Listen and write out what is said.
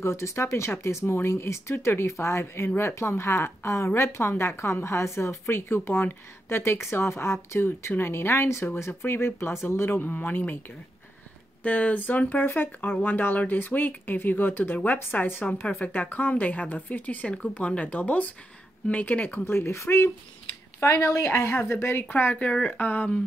Go to Stop and Shop this morning. It's $2.35, and redplum.com has a free coupon that takes off up to $2.99. So it was a freebie plus a little money maker. The Zone Perfect are $1 this week. If you go to their website, zoneperfect.com, they have a 50-cent coupon that doubles, making it completely free. Finally, I have the Betty Crocker.